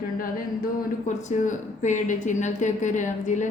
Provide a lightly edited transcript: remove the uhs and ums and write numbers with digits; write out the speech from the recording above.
അതെന്തോ ഒരു കുറച്ച് പേടിച്ച് ഇന്നലത്തെയൊക്കെ ഒരു എനർജിയിൽ.